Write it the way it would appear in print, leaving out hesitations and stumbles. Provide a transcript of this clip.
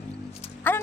Ano?